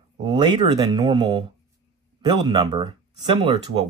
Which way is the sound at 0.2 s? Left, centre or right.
Centre.